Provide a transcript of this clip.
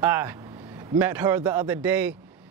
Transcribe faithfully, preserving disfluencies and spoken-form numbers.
I met her the other day.